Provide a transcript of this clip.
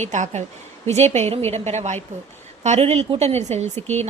தாக்கல். விஜய் பெயரும் இடம்பெற வாய்ப்பு. கரூரில் கூட்ட நெரிசலில் சிக்கி.